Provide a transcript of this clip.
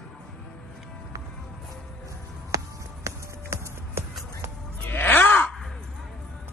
Yeah!